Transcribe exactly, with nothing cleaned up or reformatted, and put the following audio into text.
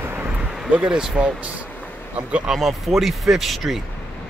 Look at this, folks. I'm go I'm on forty-fifth Street.